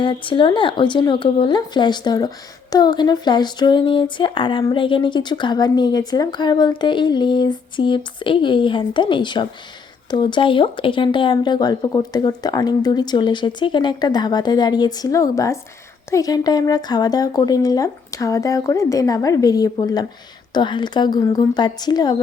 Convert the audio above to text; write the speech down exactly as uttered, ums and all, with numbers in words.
যাচ্ছিলো না, ওই জন্য ওকে বললাম ফ্ল্যাশ ধরো। তো ওখানে ফ্ল্যাশ ধরে নিয়েছে। আর আমরা এখানে কিছু খাবার নিয়ে গেছিলাম, খাবার বলতে এই লেস, চিপস, এই এই হ্যান ত্যান এইসব। তো যাই হোক, এখানটায় আমরা গল্প করতে করতে অনেক দূরই চলে এসেছি। এখানে একটা ধাবাতে দাঁড়িয়েছিল বাস, তো এখানটায় আমরা খাওয়া দাওয়া করে নিলাম। খাওয়া দাওয়া করে দেন আবার বেরিয়ে পড়লাম। তো হালকা ঘুম ঘুম পাচ্ছিলো আবার।